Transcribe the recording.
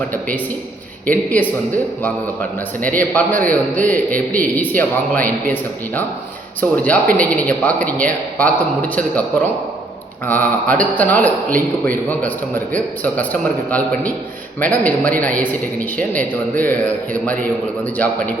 கஸ்டமர்கிட்ட பேசி என்பிஎஸ் வந்து வாங்குங்க பார்ட்னர்ஸ். நிறைய பார்ட்னர் வந்து எப்படி ஈஸியாக வாங்கலாம் என்பிஎஸ் அப்படின்னா, ஸோ ஒரு ஜாப் இன்றைக்கி நீங்கள் பார்க்குறீங்க, பார்த்து முடித்ததுக்கப்புறம் அடுத்த நாள் லிங்க் போயிருக்கும் கஸ்டமருக்கு. ஸோ கஸ்டமருக்கு கால் பண்ணி, மேடம் இது மாதிரி நான் ஏசி டெக்னீஷியன், நேற்று வந்து இது மாதிரி உங்களுக்கு வந்து ஜாப் பண்ணி